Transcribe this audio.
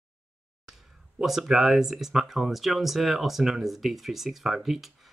What's up guys, it's Matt Collins-Jones here, also known as the D365 Geek.